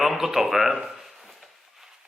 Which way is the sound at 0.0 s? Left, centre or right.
Centre.